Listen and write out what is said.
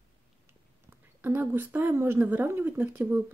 Она густая, можно выравнивать ногтевую